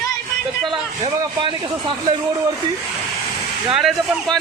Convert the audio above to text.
तर चला, हे बघा पाणी कसं साचलंय रोडवरती, गाड्याचं पण पाणी.